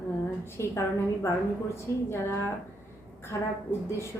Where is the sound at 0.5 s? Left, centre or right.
Left.